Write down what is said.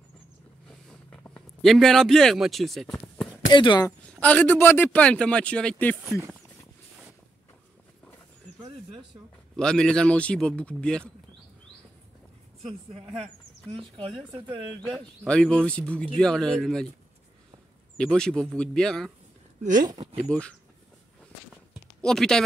Il aime bien la bière, Mathieu, 7. Et de 1. Arrête de boire des pintes, Mathieu, avec tes fûts. C'est pas les Belges, hein. Ouais, mais les Allemands aussi, ils boivent beaucoup de bière. Ça, je croyais que c'était les Belges. Ouais, mais ils boivent aussi beaucoup de bière, l'Allemagne. Les Boches, ils boivent beaucoup de bière, hein. Eh? Les Boches. Oh putain, il va